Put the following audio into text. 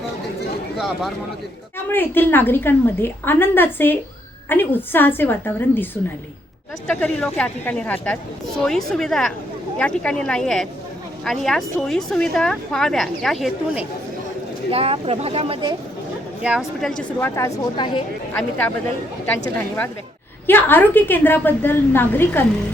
त्यांचे जितकं आभार मानू तितकं. त्यामुळे येथील नागरिकांमध्ये आनंदाचे आणि उत्साहाचे वातावरण दिसून आले. कष्टकरी लोक या ठिकाणी राहतात. सोयीसुविधा या ठिकाणी नाही आहेत आणि या सोयीसुविधा व्हाव्या या हेतूने या प्रभागामध्ये या हॉस्पिटलची सुरुवात आज होत आहे. आम्ही त्याबद्दल त्यांचे धन्यवाद व्यक्त या आरोग्य केंद्राबद्दल नागरिकांनी.